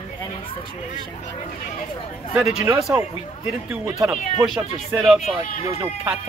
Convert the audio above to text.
any situation where you're in trouble. Now, did you notice how we didn't do a ton of push-ups or sit-ups? Like there was no kata.